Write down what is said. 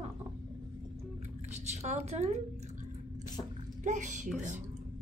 All done? Bless you.